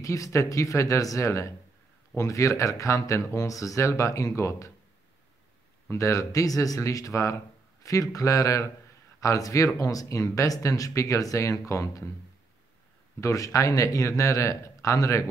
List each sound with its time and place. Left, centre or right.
0.0 s a man's voice: left
5.9 s a man's voice: left
13.2 s a man's voice: left